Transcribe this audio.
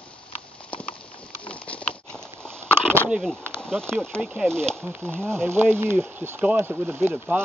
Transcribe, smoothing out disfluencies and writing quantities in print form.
I haven't even got to your tree cam yet. What the hell? And where you disguise it with a bit of bark.